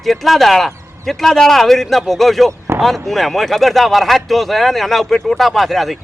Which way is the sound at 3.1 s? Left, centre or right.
Centre.